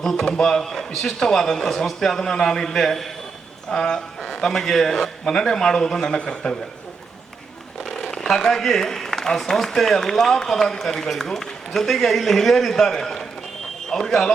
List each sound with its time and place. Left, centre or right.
0.4 s speech: centre
3.7 s a man's voice: centre
8.1 s speech: centre